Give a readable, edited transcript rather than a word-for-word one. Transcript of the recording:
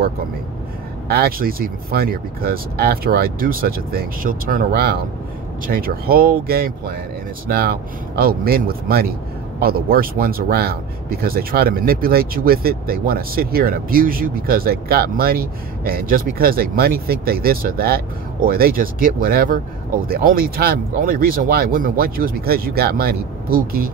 Work on me. Actually, it's even funnier because after I do such a thing, she'll turn around, change her whole game plan, and it's now, oh, men with money are the worst ones around because they try to manipulate you with it. They want to sit here and abuse you because they got money, and just because they money think they this or that, or they just get whatever. Oh, the only reason why women want you is because you got money, Pookie.